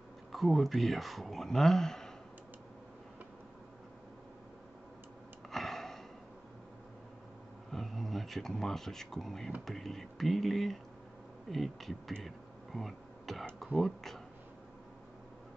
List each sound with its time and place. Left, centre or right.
0.3 s speech: centre
5.5 s a sound: centre
7.7 s speech: centre